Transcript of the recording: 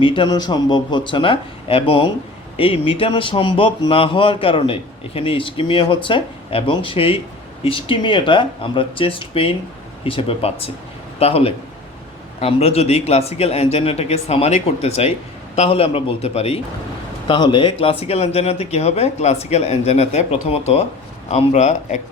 মিটানো সম্ভব হচ্ছে না এবং এই মিটানো সম্ভব না হওয়ার কারণে এখানে ইস্কিমিয়া হচ্ছে এবং সেই ইস্কিমিয়াটা আমরা চেস্ট পেইন হিসেবে পাচ্ছি। তাহলে আমরা যদি ক্লাসিক্যাল অ্যানজাইনাটাকে সামারি করতে চাই, তাহলে আমরা বলতে পারি, তাহলে ক্লাসিক্যাল অ্যানজাইনাতে কী হবে? ক্লাসিক্যাল অ্যানজাইনাতে প্রথমত আমরা এক